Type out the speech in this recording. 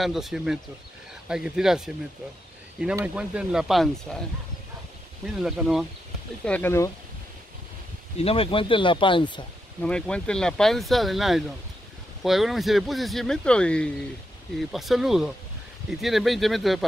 100 metros. Hay que tirar 100 metros. Y no me cuenten la panza, ¿eh? Miren la canoa. Ahí está la canoa. Y no me cuenten la panza. No me cuenten la panza del nylon. Porque algunos me dicen, le puse 100 metros y pasó el nudo. Y tiene 20 metros de panza.